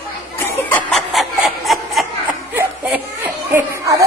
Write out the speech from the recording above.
Ano?